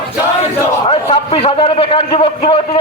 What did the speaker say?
26,000 বেকার যুবক যুবতী।